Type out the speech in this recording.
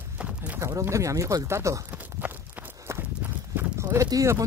El cabrón de mi amigo el Tato. Joder, tío,